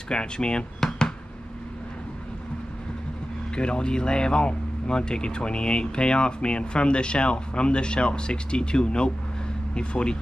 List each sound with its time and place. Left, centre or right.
0.1 s speech: left
0.7 s a sound: centre
3.5 s speech: left